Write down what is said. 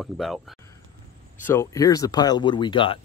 About. So here's the pile of wood we got.